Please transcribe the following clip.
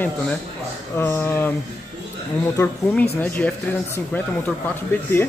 Né? Um motor Cummins, né, de F350, um motor 4BT.